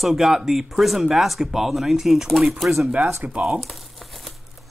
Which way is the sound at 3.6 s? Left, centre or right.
Centre.